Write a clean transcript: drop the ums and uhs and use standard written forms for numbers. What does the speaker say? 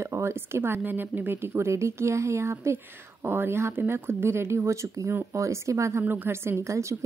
और इसके बाद मैंने अपनी बेटी को रेडी किया है यहाँ पे, और यहाँ पे मैं खुद भी रेडी हो चुकी हूँ। और इसके बाद हम लोग घर से निकल चुके।